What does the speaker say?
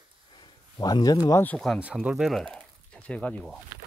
완전 완숙한 산돌배를 채취해 가지고.